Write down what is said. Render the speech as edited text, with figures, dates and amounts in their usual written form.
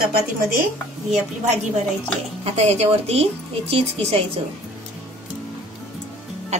चपातीमध्ये ही आपली भाजी भरायची आहे. आता ह्याच्यावरती हे चीज किसायचं.